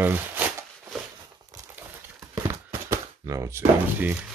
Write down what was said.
Now it's empty.